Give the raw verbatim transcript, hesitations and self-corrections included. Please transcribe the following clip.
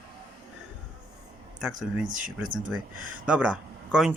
Tak to mniej więcej się prezentuje. Dobra, kończę.